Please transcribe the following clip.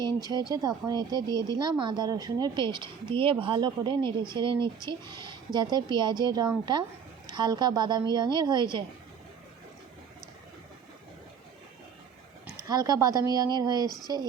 Change হয়েছে, তখন এতে দিয়ে দিলাম আদা রসুনের পেস্ট। দিয়ে ভালো করে নেড়ে চেড়ে নিচ্ছি যাতে পেঁয়াজের রঙটা হালকা বাদামি রঙের হয়ে যায়। হালকা বাদামি রঙের হয়ে এসছে।